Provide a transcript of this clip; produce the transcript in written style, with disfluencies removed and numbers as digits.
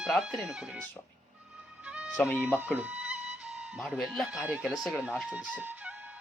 ಪ್ರಾರ್ಥನೆಯನ್ನು ಕೊಡಿರಿ ಸ್ವಾಮಿ. ಸ್ವಾಮಿ, ಈ ಮಕ್ಕಳು ಮಾಡುವ ಎಲ್ಲ ಕಾರ್ಯ ಕೆಲಸಗಳನ್ನು ಆಶೀರ್ವದಿಸಿರಿ.